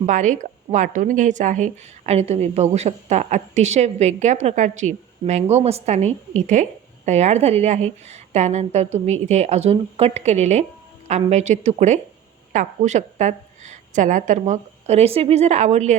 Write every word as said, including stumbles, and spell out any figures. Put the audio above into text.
बारीक वाटून घ्यायचं आहे आणि तुम्ही बघू शकता, अतिशय वेगळ्या प्रकारची मँगो मस्तानी इथे तयार झालेली आहे. त्यानंतर तुम्ही इथे अजून कट केलेले आंब्याचे तुकडे टाकू शकतात. चला तर मग, रेसिपी जर आवडली.